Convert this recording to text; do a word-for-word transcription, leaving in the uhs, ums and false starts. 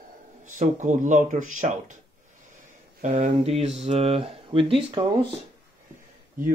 So-called Lauter Shout. And these, uh, with these cones, you